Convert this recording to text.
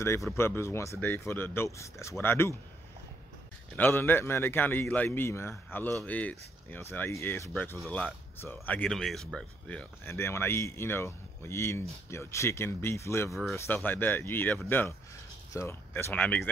A day for the puppies, once a day for the adults. That's what I do. And other than that, man, they kind of eat like me, man. I love eggs. You know what I'm saying? I eat eggs for breakfast a lot. So I get them eggs for breakfast. Yeah. And then when I eat, you know, when you eating, you know, chicken, beef, liver, stuff like that, you eat that for dinner. So that's when I mix.